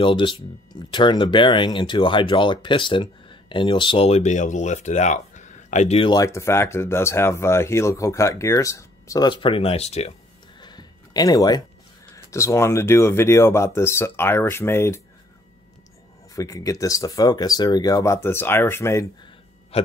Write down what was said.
You'll just turn the bearing into a hydraulic piston and you'll slowly be able to lift it out. I do like the fact that it does have helical cut gears, so that's pretty nice too. Anyway, just wanted to do a video about this Irish-made, if we could get this to focus, there we go, about this Irish-made.